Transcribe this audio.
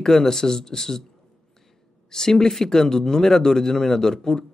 Simplificando o numerador e o denominador por